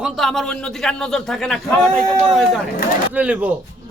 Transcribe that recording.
তখন তো আমার অন্যদিকে আর নজর থাকে না, খাওয়াটাই তো বড় হয়ে যায়। লইব।